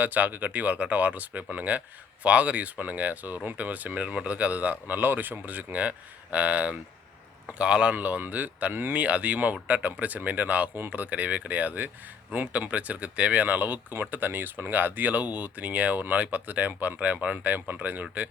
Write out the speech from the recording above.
சாக்கு கட்டி கரெக்டாக வாட்டர் ஸ்ப்ரே பண்ணுங்கள். ஃபாகர் யூஸ் பண்ணுங்கள். So room temperature maintain பண்ணுறதுக்கு அதுதான் நல்ல ஒரு விஷயம் புரிஞ்சுக்குங்க. காளானில் வந்து தண்ணி அதிகமாக விட்டால் டெம்பரேச்சர் மெயின்டைன் ஆகுன்றது கிடையவே கிடையாது. ரூம் டெம்பரேச்சருக்கு தேவையான அளவுக்கு மட்டும் தண்ணி யூஸ் பண்ணுங்கள். அதிக அளவு ஊற்றுனீங்க, ஒரு நாளைக்கு 10 டைம் பண்ணுறேன், 12 டைம் பண்ணுறேன்னு சொல்லிட்டு.